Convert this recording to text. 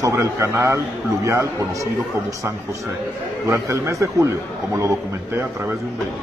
Sobre el canal pluvial conocido como San José. Durante el mes de julio, como lo documenté a través de un